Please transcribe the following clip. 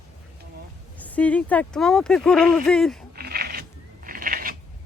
Sealing taktım ama pek oralı değil.